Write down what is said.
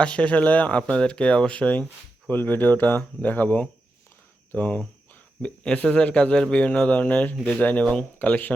কাজ শেষ হলে আপনাদেরকে অবশ্যই ফুল ভিডিওটা দেখাবো। তো এসএসের কাজের বিভিন্ন ধরনের ডিজাইন এবং কালেকশন।